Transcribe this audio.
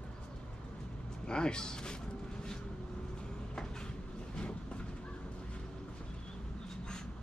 Nice.